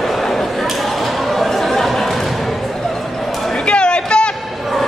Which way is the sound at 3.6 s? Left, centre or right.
Centre.